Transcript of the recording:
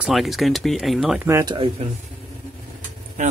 Looks like it's going to be a nightmare to open.